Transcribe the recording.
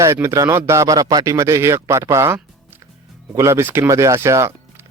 आहेत मित्रांनो. 10-12 पाटीमध्ये हे एक पाट पहा, गुलाबी स्किनमध्ये अशा.